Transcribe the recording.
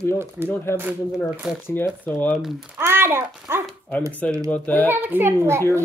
We don't have those ones in our collection yet, so I know. I'm excited about that. We have a triplet. Ooh, here.